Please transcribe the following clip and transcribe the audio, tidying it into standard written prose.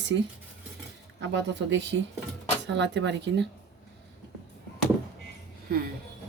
আপাতত দেখি চালাতে পারি কিনা। হ্যাঁ।